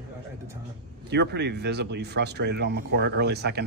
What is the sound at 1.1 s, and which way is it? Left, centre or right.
Speech, right.